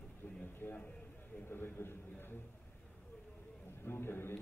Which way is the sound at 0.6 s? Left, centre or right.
Left.